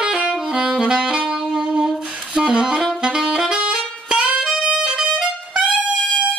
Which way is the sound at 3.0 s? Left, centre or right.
Right.